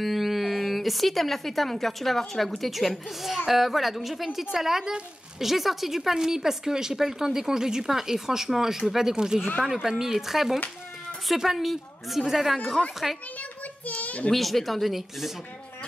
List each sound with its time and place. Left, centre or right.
0.0 s a child's voice: centre
12.8 s a child's voice: centre
13.4 s a sound: left
14.3 s a child's voice: centre